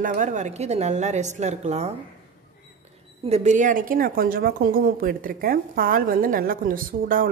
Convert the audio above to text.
1 hour வரைக்கும் இது நல்லா ரெஸ்ட்டில் இருக்கலாம். இந்த பிரியாணிக்கு நான் கொஞ்சமாக குங்குமப்பூ எடுத்திருக்கேன். பால் வந்து நல்லா கொஞ்சம் சூடாக.